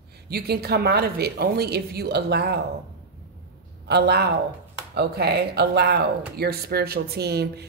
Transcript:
You can come out of it only if you allow. Allow, okay? Allow your spiritual team.